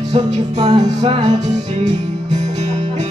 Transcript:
Such a fine sight to see.